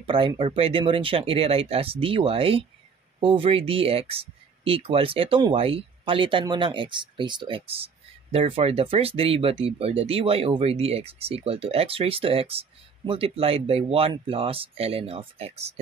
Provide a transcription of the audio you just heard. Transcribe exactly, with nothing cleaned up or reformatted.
Prime, or pwede mo rin siyang i-rewrite as dy over dx equals itong y, palitan mo ng x raised to x. Therefore, the first derivative or the dy over dx is equal to x raised to x multiplied by one plus ln of x.